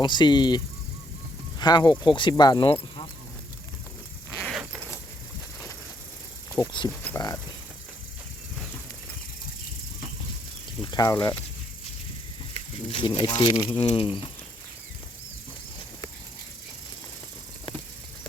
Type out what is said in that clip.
4 5 6 60 บาทเนอะ ครับ 60 บาท กินข้าวแล้ว กินไอติม